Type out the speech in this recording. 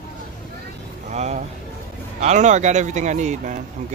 I don't know. I got everything I need, man. I'm good.